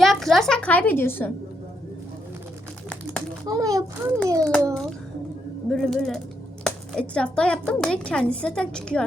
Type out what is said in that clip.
Ya kırarsan kaybediyorsun. Ama yapamıyorum. Böyle böyle etrafta yaptım, direkt kendisi zaten çıkıyor.